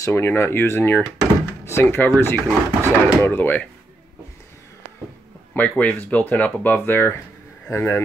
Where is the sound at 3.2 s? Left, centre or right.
Left.